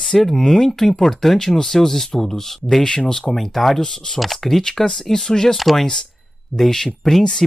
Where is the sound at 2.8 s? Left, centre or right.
Left.